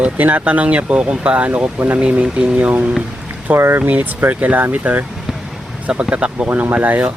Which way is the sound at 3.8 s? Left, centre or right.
Right.